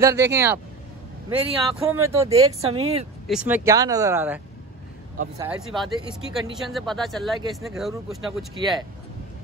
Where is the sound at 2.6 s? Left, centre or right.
Right.